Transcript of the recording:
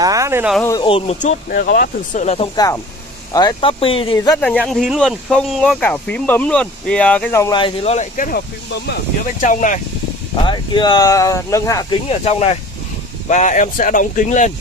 Nên là hơi ồn một chút nên các bác thực sự là thông cảm. Đấy, tapi thì rất là nhẵn thín luôn, không có cả phím bấm luôn. Vì cái dòng này thì nó lại kết hợp phím bấm ở phía bên trong này. Đấy, kia nâng hạ kính ở trong này. Và em sẽ đóng kính lên.